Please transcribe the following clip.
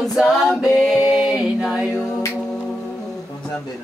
Nzambe na yo. Nzambe.